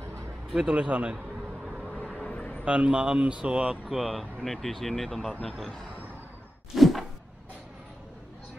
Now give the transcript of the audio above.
Ini tulisannya. Hanmaum Soagwa. Ini di sini tempatnya, guys.